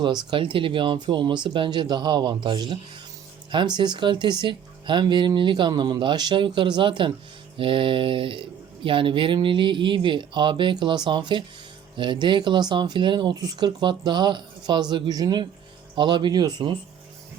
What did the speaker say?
Class kaliteli bir amfi olması bence daha avantajlı. Hem ses kalitesi hem verimlilik anlamında aşağı yukarı zaten yani verimliliği iyi bir AB class amfi, D class amfilerin 30-40 watt daha fazla gücünü alabiliyorsunuz.